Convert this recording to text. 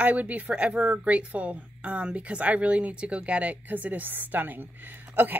I would be forever grateful, because I really need to go get it because it is stunning. Okay.